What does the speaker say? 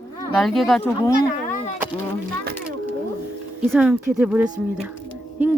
날개가 조금 이상하게 돼버렸습니다.